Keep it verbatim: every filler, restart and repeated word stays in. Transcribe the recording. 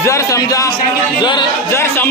जर समजा जर जर.